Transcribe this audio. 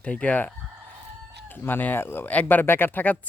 থেকে মানে একবার বেকার থাকার।